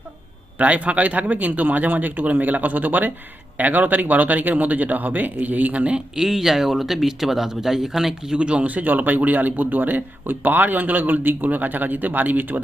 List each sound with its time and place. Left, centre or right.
0.6 s speech: right
6.1 s speech: centre
8.4 s speech: right
8.6 s speech: right